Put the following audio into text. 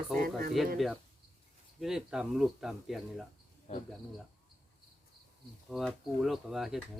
เขาก็สิเฮ็ดแบบอยู่ในตามรูปตามเปลี่ยนนี่ล่ะเฮ็ดแบบนี้ล่ะ เพราะว่าปู่เราก็ว่าเฮ็ดให้